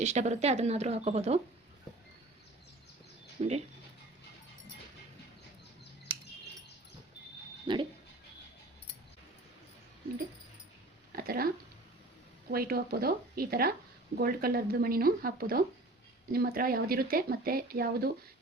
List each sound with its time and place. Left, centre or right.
0.0 s speech: right
3.4 s speech: right
7.7 s speech: centre
11.1 s a sound: right
12.5 s speech: right